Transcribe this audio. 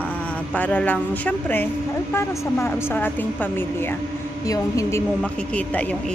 Para lang, syempre, para sa ating pamilya, yung hindi mo makikita yung